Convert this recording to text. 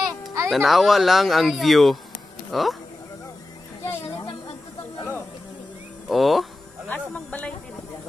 Tanawa lang ang view. Oh? Oh. Asa mang balay din?